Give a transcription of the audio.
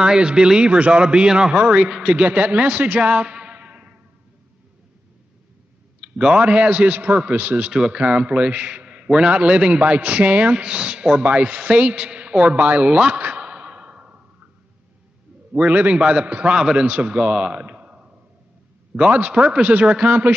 I, as believers, ought to be in a hurry to get that message out. God has His purposes to accomplish. We're not living by chance or by fate or by luck. We're living by the providence of God. God's purposes are accomplished.